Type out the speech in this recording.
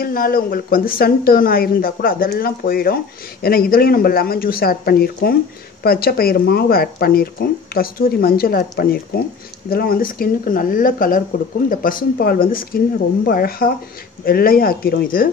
வெயில்னால உங்களுக்கு வந்து Sun turn ஆகியிருந்தால் கூட அதெல்லாம் போயிடும். ஏன்னா இதுலேயும் நம்ம lemon juice add பண்ணியிருக்கோம், பச்சை பயிறு மாவு ஆட் பண்ணியிருக்கோம், கஸ்தூரி மஞ்சள் ஆட் பண்ணியிருக்கோம். இதெல்லாம் வந்து ஸ்கின்னுக்கு நல்ல கலர் கொடுக்கும். இந்த பசும்பால் வந்து ஸ்கின் ரொம்ப அழகாக வெள்ளையாக்கிடும் இது.